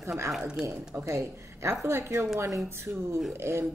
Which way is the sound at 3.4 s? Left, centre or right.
Right.